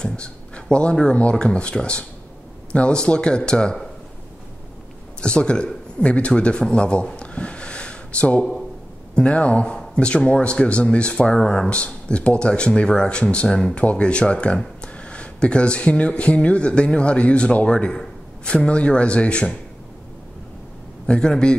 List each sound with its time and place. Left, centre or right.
0.0 s speech: left
5.2 s speech: centre
6.7 s gasp: centre
9.1 s speech: left
21.1 s a man's voice: centre